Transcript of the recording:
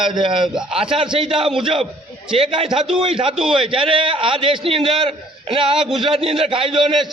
આચારસંહિતા મુજબ જે કાંઈ થતું હોય, ત્યારે આ દેશની અંદર અને આ ગુજરાતની અંદર કાયદો અને